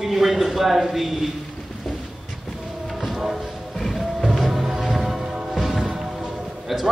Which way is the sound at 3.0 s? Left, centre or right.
Centre.